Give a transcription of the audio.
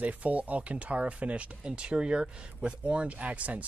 A full Alcantara finished interior with orange accent.